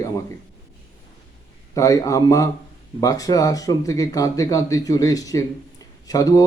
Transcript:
আমাকে। তাই আম্মা বাক্সা আশ্রম থেকে কাঁদতে কাঁদতে চলে এসছেন। সাধু।